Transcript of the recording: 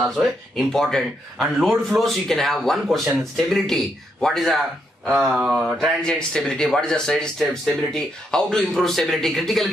Also important. And load flows, you can have one question. Stability, what is a transient stability, what is a steady state stability, how to improve stability, critical.